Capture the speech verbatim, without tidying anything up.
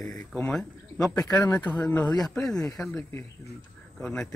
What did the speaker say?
¿Cómo es? No pescar en estos en los días previos, dejar de que con este.